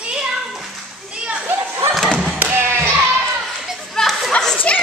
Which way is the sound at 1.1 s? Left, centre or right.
Right.